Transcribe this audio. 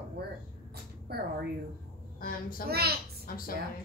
Where are you? I'm somewhere. I'm somewhere.